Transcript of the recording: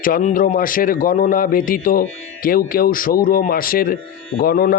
চন্দ্র মাসের গণনা ব্যতীত কেউ কেউ সৌর মাসের গণনা।